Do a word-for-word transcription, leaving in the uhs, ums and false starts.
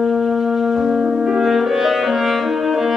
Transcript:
(no speech)